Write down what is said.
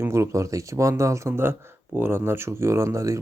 Tüm gruplarda 2 bandı altında. Bu oranlar çok iyi oranlar değil.